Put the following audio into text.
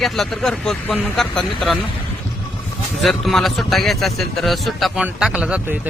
घेतला तर घरपोच पण करतात मित्रांनो. जर तुम्हाला सुट्टा घ्यायचा असेल तर सुट्टा पण टाकला जातो इथं.